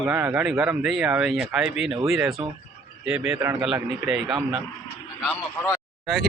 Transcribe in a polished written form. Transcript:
ઘણી ગરમ થઈ. હવે અહીંયા ખાઈ પીને હુઈ રહેશું. જે 2-3 કલાક નીકળ્યા એ કામના. ગામમાં ફરવા. રાખી.